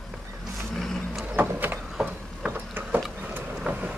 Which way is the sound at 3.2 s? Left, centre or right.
Right.